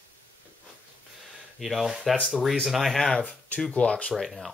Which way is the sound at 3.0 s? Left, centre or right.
Centre.